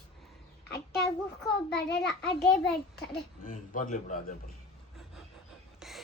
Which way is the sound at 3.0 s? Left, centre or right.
Left.